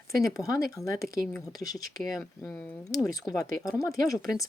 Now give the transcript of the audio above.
Цей непоганий, але такий в нього трішечки, ну, різкуватий аромат. Я вже, в принципі,